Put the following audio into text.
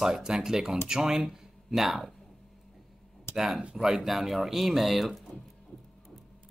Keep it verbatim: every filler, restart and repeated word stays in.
Then click on join now. Then write down your email.